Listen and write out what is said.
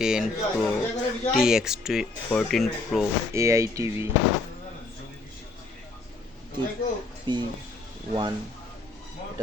10 Pro, TX 14 Pro, AITV, P1।